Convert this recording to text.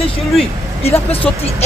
Chez lui. Il a fait sortir.